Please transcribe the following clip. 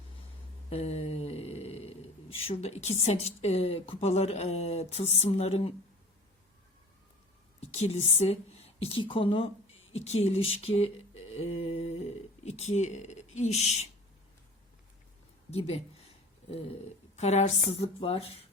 Şurada iki kupalar, tılsımların ikilisi, iki konu, iki ilişki, iki iş gibi kararsızlık var.